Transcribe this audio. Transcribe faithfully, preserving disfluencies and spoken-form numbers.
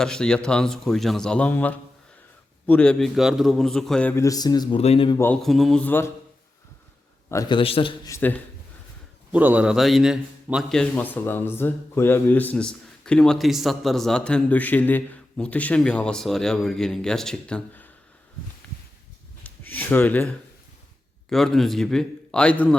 Karşıda yatağınızı koyacağınız alan var. Buraya bir gardırobunuzu koyabilirsiniz. Burada yine bir balkonumuz var. Arkadaşlar işte buralara da yine makyaj masalarınızı koyabilirsiniz. Klima tesisatları zaten döşeli. Muhteşem bir havası var ya bölgenin gerçekten. Şöyle gördüğünüz gibi aydınlat.